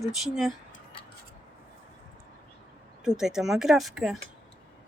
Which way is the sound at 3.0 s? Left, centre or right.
Centre.